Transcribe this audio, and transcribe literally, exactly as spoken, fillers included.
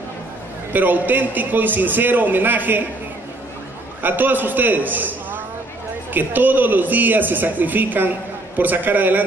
Pero auténtico y sincero homenaje a todas ustedes que todos los días se sacrifican por sacar adelante.